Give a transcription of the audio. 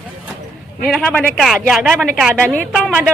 นี่นะคะ บรรยากาศอยากได้บรรยากาศแบบนี้ต้องมาเดิน